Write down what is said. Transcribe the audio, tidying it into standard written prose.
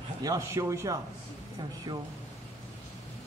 你要修一下，这样修。